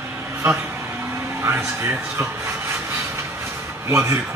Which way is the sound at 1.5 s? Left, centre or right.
Centre.